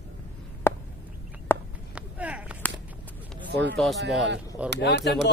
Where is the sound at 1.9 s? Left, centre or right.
Centre.